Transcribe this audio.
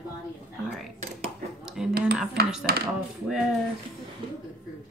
All right, and then I finished that off with